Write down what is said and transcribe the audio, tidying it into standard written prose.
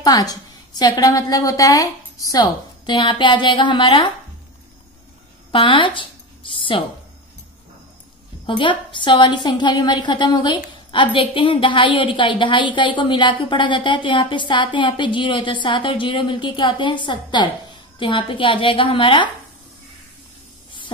5, सैकड़ा मतलब होता है 100, तो यहाँ पे आ जाएगा हमारा 500। हो गया, 100 वाली संख्या भी हमारी खत्म हो गई। अब देखते हैं दहाई और इकाई। दहाई इकाई को मिला के पढ़ा जाता है, तो यहाँ पे 7 है, यहाँ पे 0 है, तो 7 और 0 मिलके क्या आते हैं 70, तो यहाँ पे क्या आ जाएगा हमारा।